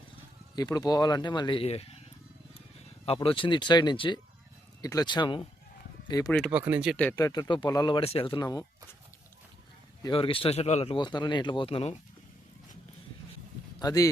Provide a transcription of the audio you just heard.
ఇప్పుడు పోవాలంటే మళ్ళీ అప్పుడు వచ్చింది ఇటు సైడ్ నుంచి ఇట్లా వచ్చాము. ఇప్పుడు ఇటు పక్క నుంచి ఇటు ఎట్ట ఎట్టో పొలాల్లో పడేసి వెళ్తున్నాము. ఎవరికి ఇష్టం వచ్చినట్లు వాళ్ళు అట్లా పోతున్నారు, నేను ఇట్లా పోతున్నాను. అది.